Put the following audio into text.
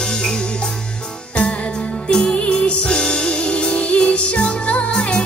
等你是上好的。